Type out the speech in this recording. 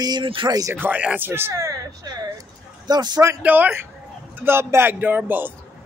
Even crazier card answers. Sure. The front door, the back door, both.